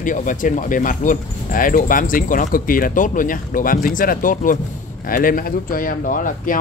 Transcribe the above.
Điệu và trên mọi bề mặt luôn. Đấy, độ bám dính của nó cực kỳ là tốt luôn nhá, độ bám dính rất là tốt luôn. Đấy, lên mã giúp cho em đó là keo.